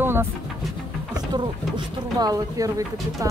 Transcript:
У нас у штурвала первый капитан.